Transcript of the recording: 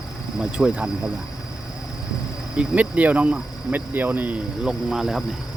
มาช่วยทันครับนะ อีกเม็ดเดียวน้องเนาะเม็ดเดียวนี่ลงมาเลยครับนี่